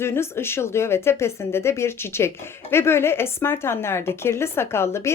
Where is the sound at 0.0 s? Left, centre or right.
Centre.